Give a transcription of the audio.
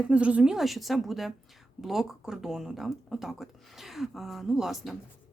Не зрозуміла, що це буде блок кордону. Да? Отак от. Ну, власне.